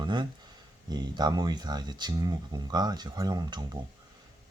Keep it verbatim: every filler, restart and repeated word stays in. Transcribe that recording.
이 나무의사 이제 직무 부분과 이제 활용 정보.